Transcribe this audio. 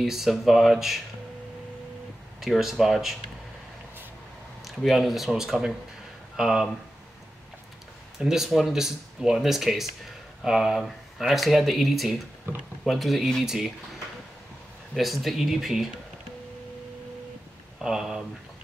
Sauvage, Dior Sauvage. We all knew this one was coming. And this one, this is, well, in this case, I actually had the EDT, went through the EDT. This is the EDP.